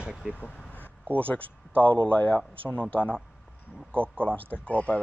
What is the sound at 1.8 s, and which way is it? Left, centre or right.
Speech, left.